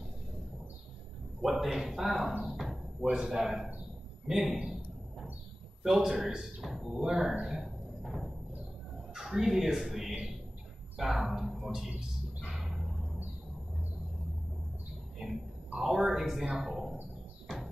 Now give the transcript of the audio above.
What they found was that many filters learn previously found motifs. In our example,